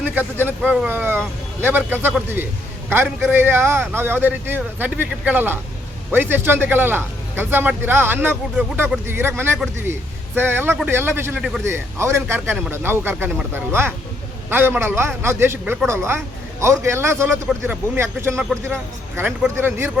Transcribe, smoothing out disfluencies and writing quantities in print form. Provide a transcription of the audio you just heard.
ಜನಕ್ಕೆ 10 ಜನಕ್ಕೆ ಲೇಬರ್ ಕೆಲಸ ಕೊಡ್ತೀವಿ. ಕಾರ್ಮಿಕರಿಗೆ ನಾವು ಯಾವುದೇ ರೀತಿ ಸರ್ಟಿಫಿಕೇಟ್ ಕೇಳಲ್ಲ, ವಯಸ್ಸು ಎಷ್ಟು ಅಂತ ಕೇಳಲ್ಲ. ಕೆಲಸ ಮಾಡ್ತೀರಾ, ಅನ್ನ ಕೊಟ್ಟು ಊಟ ಕೊಡ್ತೀವಿ, ಇರೋಕೆ ಮನೆ ಕೊಡ್ತೀವಿ, ಎಲ್ಲ ಕೊಟ್ಟು ಎಲ್ಲ ಫೆಸಿಲಿಟಿ ಕೊಡ್ತೀವಿ. ಅವ್ರೇನು ಕಾರ್ಖಾನೆ ಮಾಡೋದು? ನಾವು ಕಾರ್ಖಾನೆ ಮಾಡ್ತಾರಲ್ವಾ? ನಾವೇ ಮಾಡಲ್ವಾ? ನಾವು ದೇಶಕ್ಕೆ ಬೆಳ್ಕೊಡಲ್ವಾ? ಅವ್ರಿಗೆ ಎಲ್ಲ ಸವಲತ್ತು ಕೊಡ್ತೀರಾ, ಭೂಮಿ ಅಕ್ವಿಷನ್ ಮಾಡ್ಕೊಡ್ತೀರಾ, ಕರೆಂಟ್ ಕೊಡ್ತೀರಾ, ನೀರು.